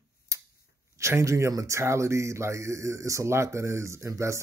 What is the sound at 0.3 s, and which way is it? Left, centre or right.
Tick-tock, right.